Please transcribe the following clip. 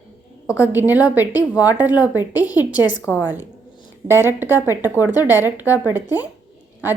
ఒక గిన్నెలో పెట్టి వాటర్లో పెట్టి హీట్ చేసుకోవాలి. డైరెక్ట్గా పెట్టకూడదు. డైరెక్ట్గా పెడితే అది.